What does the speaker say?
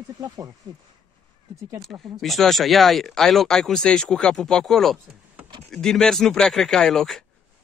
Ți plafonul, uite. Ți chiar plafonul. Mișto așa, ia, ai loc, ai cum să ieși cu capul pe acolo? Din mers nu prea cred că ai loc.